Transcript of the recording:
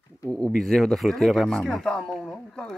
O bezerro da fruteira vai mamar. Esquentar a mão, não.